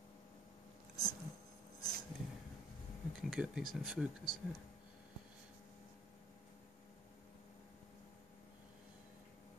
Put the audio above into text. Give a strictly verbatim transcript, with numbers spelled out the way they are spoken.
Let's see if we can get these in focus here.